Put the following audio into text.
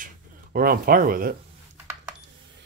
We're on par with it.